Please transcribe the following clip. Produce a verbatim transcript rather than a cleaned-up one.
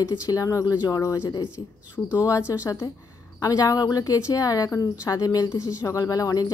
বাড়িতে ছিলাম না, ওগুলো জড়ো হয়েছে দেখছি, সুতোও আছে ওর সাথে। আমি জামা কাপড়গুলো কেচে আর এখন ছাদে মেলতেছি। সকালবেলা অনেক।